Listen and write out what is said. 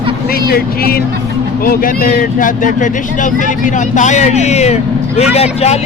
Teacher Jean, who got their traditional Filipino attire here. We got Jolly.